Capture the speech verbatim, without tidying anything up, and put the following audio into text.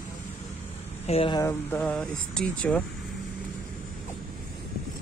Here I have the stitcher.